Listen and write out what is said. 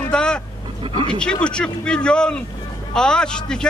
2,5 milyon ağaç diken.